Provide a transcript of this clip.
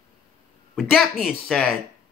With that being said,